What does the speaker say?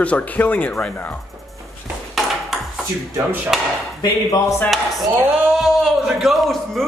Are killing it right now. Stupid dumb shot. Baby ball sacks. Oh, the ghost.